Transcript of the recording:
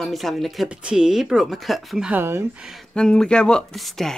Mummy's having a cup of tea, brought my cup from home. Then we go up the stairs.